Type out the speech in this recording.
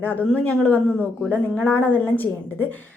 അതൊന്നും ഞങ്ങൾ വന്ന് നോക്കൂല, നിങ്ങളാണ് അതെല്ലാം ചെയ്യേണ്ടത്.